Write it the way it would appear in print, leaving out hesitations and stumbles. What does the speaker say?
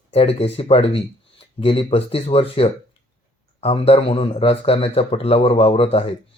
Add. के. C. Padvi गेली 35 वर्ष आमदार म्हणून राजकारणाच्या पटलावर वावरत आहेत.